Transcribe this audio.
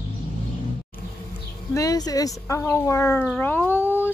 This is our rose.